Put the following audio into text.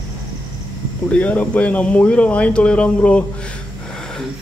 குடிகார பையன் நம்ம உயிரை வாங்கி தொலைகிறான் ப்ரோ.